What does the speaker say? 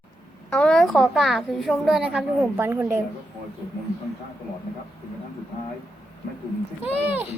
เอาเลยขอกราบคุณผู้ชมด้วยนะครับที่ผมปันคนเดิม แล้วก็คอยสวดมนต์อยู่ข้างๆตลอดนะครับจนกระทั่งสุดท้ายแม่ทุมสิ้นใจอย่างสง